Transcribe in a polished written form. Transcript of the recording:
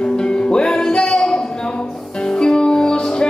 Well, there's no use.